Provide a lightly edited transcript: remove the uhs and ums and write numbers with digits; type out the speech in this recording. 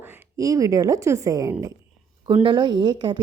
ఈ వీడియోలో చూసేయండి. కుండలో ఏ కర్రీ